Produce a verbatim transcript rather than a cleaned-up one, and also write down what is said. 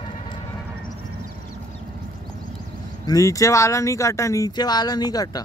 नीचे वाला नहीं काटा, नीचे वाला नहीं काटा।